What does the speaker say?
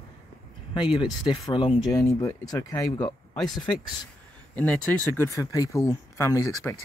Maybe a bit stiff for a long journey, but it's okay. We've got Isofix in there too, so good for people, families expecting.